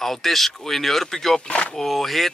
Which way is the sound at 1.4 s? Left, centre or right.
Left.